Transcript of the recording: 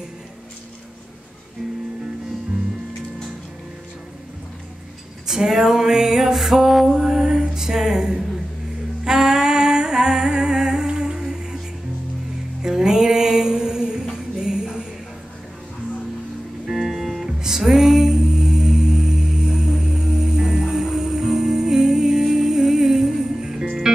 Tell me your fortune. I am needing it. Sweet.